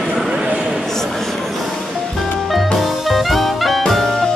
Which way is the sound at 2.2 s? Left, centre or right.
Centre.